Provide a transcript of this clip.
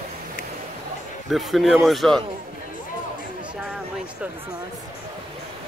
Define Iemanjá. Iemanjá, mãe de todos nós.